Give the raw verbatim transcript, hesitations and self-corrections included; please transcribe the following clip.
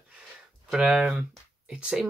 But um, it seemed.